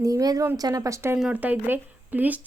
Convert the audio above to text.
ನೀವೇನಾದರೂ ನಮ್ಮ channel first time ನೋಡ್ತಾ ಇದ್ದರೆ ಪ್ಲೀಸ್.